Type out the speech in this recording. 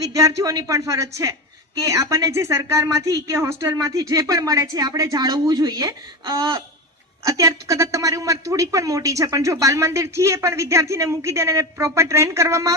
વિદ્યાર્થીઓની પણ ફરજ છે કે આપણને જે સરકારમાંથી કે હોસ્ટેલમાંથી જે પણ મળે છે આપણે જાળવવું જોઈએ. અત્યારે કદાચ તમારી ઉંમર થોડીક પણ મોટી છે, પણ જો બાલ મંદિરથી એ પણ વિદ્યાર્થીને મૂકી દે અને પ્રોપર ટ્રેન કરવામાં.